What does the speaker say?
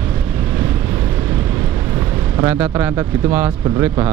Rentet-rentet gitu malah sebenarnya.